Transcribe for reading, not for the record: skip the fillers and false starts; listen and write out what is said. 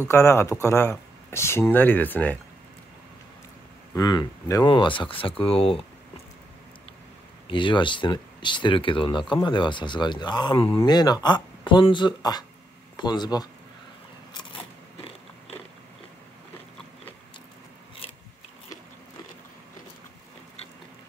から後からしんなりですね。うん、レモンはサクサクを維持はしてるけど、中まではさすがに。あー、うめえな。あ、ポン酢。あ、ポン酢ば。